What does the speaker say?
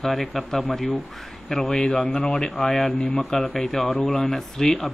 కార్యకర్త మరియు 25 అంగన్వాడీ ఆయా నియామకాలకైతే అర్హులైన స్త్రీ.